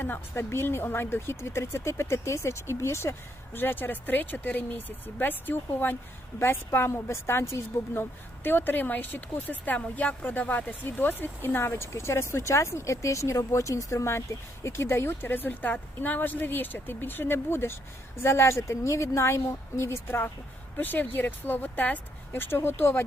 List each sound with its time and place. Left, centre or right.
0.0 s speech: left
3.6 s speech: left
6.7 s speech: left
8.4 s speech: left